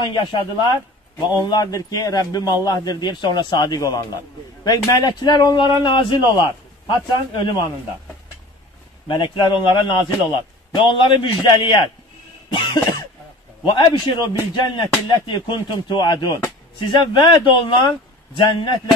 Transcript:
Yaşadılar və onlardır ki, Rəbbim Allahdır deyib sonra sadiq olanlar. Və mələklər onlara nazil olar. Haçan? Ölüm anında. Mələklər onlara nazil olar və onları müjdələyər. Və əbşiru bil cənnətilləti kuntum tuadun. Sizə vəd olunan cənnətlə.